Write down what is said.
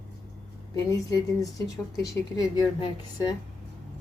Beni izlediğiniz için çok teşekkür ediyorum herkese.